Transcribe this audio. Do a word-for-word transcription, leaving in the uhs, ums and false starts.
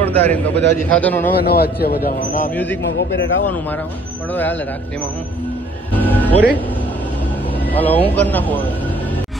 જોરદાર એમ તો બધા હજી સાધનો નવે નવા જ છે બધામાં. મ્યુઝિકમાં કોપીરાઇટ આવવાનું મારામાં, પણ તો હાલે રાખ એમાં. હું પૂરી હાલો હું કરી નાખું હવે.